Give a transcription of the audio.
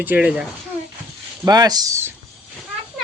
ચેડે જા બસ.